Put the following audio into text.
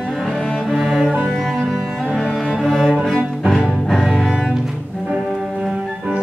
(no speech)